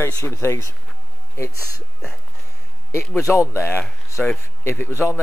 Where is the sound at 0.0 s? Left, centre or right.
Left.